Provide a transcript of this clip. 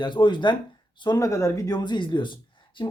O yüzden sonuna kadar videomuzu izliyoruz. Şimdi